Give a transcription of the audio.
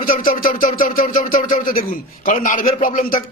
দেখুন, কারণ নার্ভের প্রবলেম।